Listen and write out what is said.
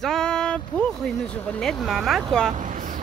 Pour une journée de maman, quoi.